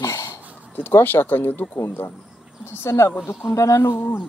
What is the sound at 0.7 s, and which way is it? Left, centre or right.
Speech, left.